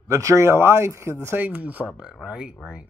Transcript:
The tree of life can save you from it, right? Right.